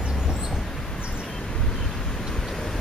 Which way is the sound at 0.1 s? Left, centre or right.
Centre.